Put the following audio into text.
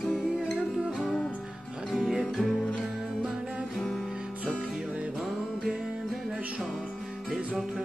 De rose, rhabillée une maladie, ce qui rêvant bien de la chance, les autres.